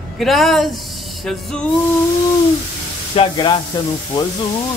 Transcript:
Graxa azul. Se a graxa não for azul,